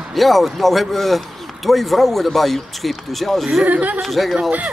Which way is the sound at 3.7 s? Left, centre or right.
Right.